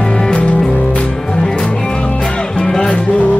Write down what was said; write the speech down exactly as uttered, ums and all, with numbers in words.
If I go.